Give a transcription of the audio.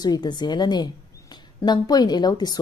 Zui ta zel a ni. Nang pawhin i lo tisual.